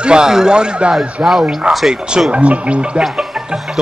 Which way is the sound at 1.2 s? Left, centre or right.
Right.